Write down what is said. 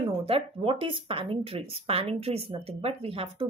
Know that what is spanning tree? Spanning tree is nothing but we have to